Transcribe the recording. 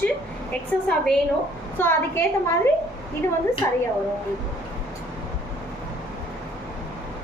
எக்ஸஸாக வேணும். ஸோ அதுக்கேற்ற மாதிரி இது வந்து சரியாக வரும் உங்களுக்கு.